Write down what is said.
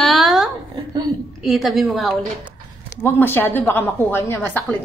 Itabi mo nga ulit. Huwag masyado, baka makuha niya. Masaklit.